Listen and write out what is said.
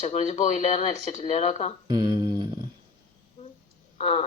കുറിച്ച് പോയില്ലാന്ന് നരച്ചിട്ടില്ലേടൊക്കെ. ഉം. ആഹ്.